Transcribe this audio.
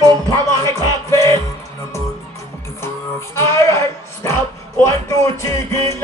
Boom, on the cockpit. Alright, stop. 1, 2, 3, green.